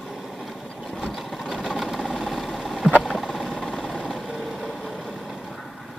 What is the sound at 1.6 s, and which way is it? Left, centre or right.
Sewing machine, centre.